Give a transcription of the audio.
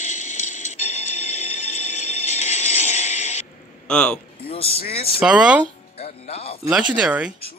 Oh. You see, Sparrow? And now Legendary.